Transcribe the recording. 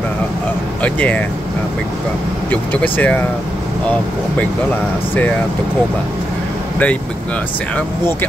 Ở nhà mình dùng cho cái xe của mình, đó là xe Tacoma. Đây mình sẽ mua cái.